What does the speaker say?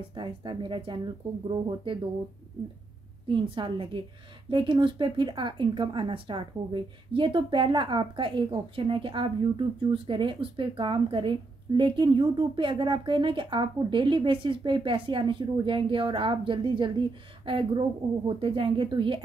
आहिस्ता आहिस्ता मेरा चैनल को ग्रो होते 2-3 साल लगे, लेकिन उस पर फिर इनकम आना स्टार्ट हो गई। ये तो पहला आपका एक ऑप्शन है कि आप यूट्यूब चूज़ करें, उस पर काम करें। लेकिन यूट्यूब पे अगर आप कहें ना कि आपको डेली बेसिस पे पैसे आने शुरू हो जाएंगे और आप जल्दी जल्दी ग्रो होते जाएंगे, तो ये।